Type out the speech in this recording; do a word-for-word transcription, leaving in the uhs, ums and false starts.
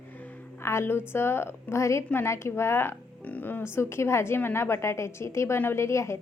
आलूचं भरीत म्हणा किंवा सुकी भाजी म्हणा बटाट्याची, ती बनवलेली आहे.